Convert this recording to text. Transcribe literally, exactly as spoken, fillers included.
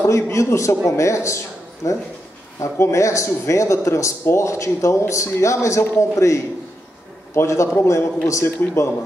Proibido o seu comércio, né? A comércio, venda, transporte. Então, se, ah, mas eu comprei, pode dar problema com você, com o IBAMA.